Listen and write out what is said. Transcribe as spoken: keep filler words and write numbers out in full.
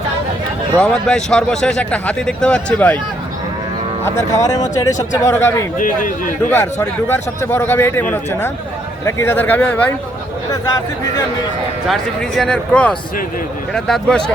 রহমত ভাই, সর্বশেষ একটা হাতি দেখতে পাচ্ছি ভাই। আপনার খামারের মধ্যে এটাই সবচেয়ে বড় গাবি? জি জি জি। ডুগার, সরি, ডুগার সবচেয়ে বড় গাবি এটাই মনে হচ্ছে না? এটা কি জাতের গাবি হয় ভাই? এটা jersey Friesian. Jersey ফ্রিজিয়ানের cross. জি জি জি। এটা দাঁত বয়স?